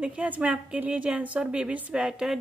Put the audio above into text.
देखिए आज मैं आपके लिए जेंट्स और बेबी स्वेटर